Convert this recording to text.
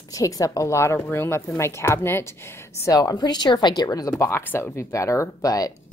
Takes up a lot of room up in my cabinet. So I'm pretty sure if I get rid of the box, that would be better, but.